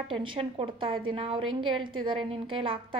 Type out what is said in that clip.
Tension ಕೊಡ್ತಾ ಇದ್ದೀನ, ಅವ್ರು ಹೆಂಗೆ ಹೇಳ್ತಿದ್ದಾರೆ ನಿನ್ನ ಕೈಲಿ ಆಗ್ತಾ.